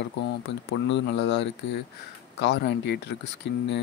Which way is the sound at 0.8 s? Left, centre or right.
Left.